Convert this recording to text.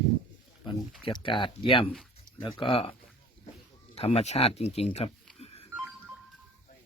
บรรยากาศเยี่ยมแล้วก็ ธรรมชาติจริง ๆ ครับ